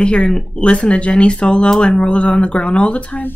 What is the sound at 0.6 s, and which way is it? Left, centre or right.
Speech, left.